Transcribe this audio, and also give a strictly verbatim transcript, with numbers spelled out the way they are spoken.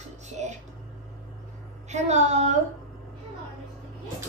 Here. Hello. Hello, Mister Kid.